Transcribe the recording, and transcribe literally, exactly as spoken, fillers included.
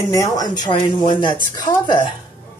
And now I'm trying one that's kava.